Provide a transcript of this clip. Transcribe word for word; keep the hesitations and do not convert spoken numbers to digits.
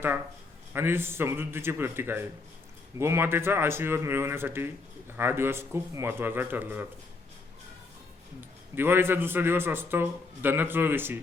आणि समृद्धीचे प्रतीक आहे. गोमातेचा आशीर्वाद मिळवण्यासाठी हा दिवस खूप महत्त्वाचा ठरला जातो. दिवाळीचा दुसरा दिवस असतो धनत्रयोदशी.